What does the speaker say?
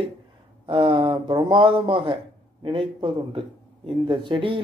பிரமாதமாக நினைப்பதுண்டு. இந்த செடியில்.